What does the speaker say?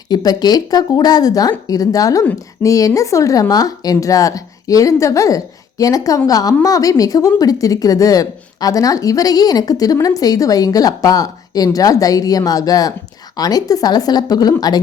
இப்ப கேட்க கூடாதுதான், இருந்தாலும் நீ என்ன சொல்றமா என்றார். எழுந்தவள், எனக்கு அவங்க அம்மாவை மிகவும் பிடித்திருக்கிறது, அதனால் இவரையே எனக்கு திருமணம் செய்து வையுங்கள் அப்பா என்றாள் தைரியமாக. அனைத்து சலசலப்புகளும் அடங்கி.